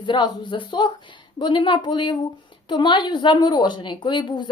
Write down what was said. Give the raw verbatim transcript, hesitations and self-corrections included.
Зразу засох, бо нема поливу, то маю заморожений. Коли був